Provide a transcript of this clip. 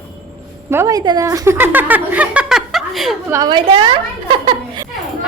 বাবাই দাদা, বাবাই দা।